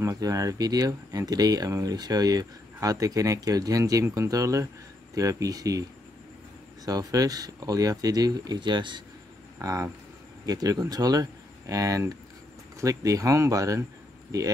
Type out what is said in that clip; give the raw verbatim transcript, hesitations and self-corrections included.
Back to another video, and today I'm going to show you how to connect your GenGame controller to your P C. So first, all you have to do is just uh, get your controller and click the home button, the